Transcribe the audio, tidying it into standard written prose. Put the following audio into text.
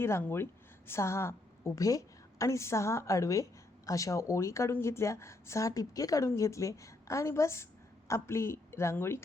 रांगोळी 6 उभे आणि 6 आडवे अशा ओळी काढून घेतल्या, 6 टिपके काढून घेतले आणि बस आपली रांगोळी.